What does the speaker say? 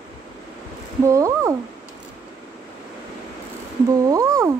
ବୋ ବୋ।